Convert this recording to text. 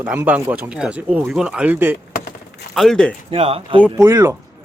난방과 전기까지. 오, 이건 알데. Ja. 보일러.